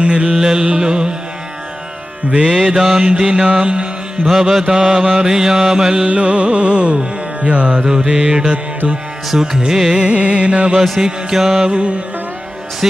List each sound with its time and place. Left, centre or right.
0.0 s music: right
0.4 s mantra: right
2.5 s mantra: centre
3.4 s music: right
4.4 s mantra: centre
4.6 s mantra: right
6.0 s music: right
7.8 s mantra: right
8.1 s music: right
9.3 s mantra: right
9.9 s music: right
11.0 s mantra: right
11.7 s music: right